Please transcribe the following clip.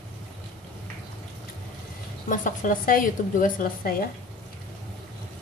Masak selesai, YouTube juga selesai ya.